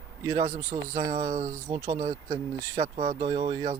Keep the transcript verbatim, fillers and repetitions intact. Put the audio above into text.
I razem są za- włączone ten światła do jazdy.